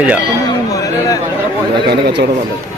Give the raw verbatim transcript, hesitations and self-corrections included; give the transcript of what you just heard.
ഇല്ല. കച്ചവടം നല്ലത്.